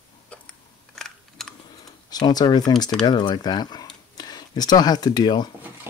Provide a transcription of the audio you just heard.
So once everything's together like that, you still have to deal